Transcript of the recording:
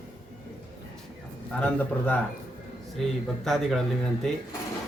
ಆನಂದಪುರದ ಶ್ರೀ ಭಕ್ತಾದಿಗಳಲ್ಲಿ ವಿನಂತಿ.